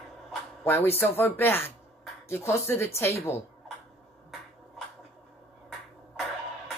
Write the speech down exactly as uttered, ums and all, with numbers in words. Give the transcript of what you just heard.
Why are we so far back? Get close to the table.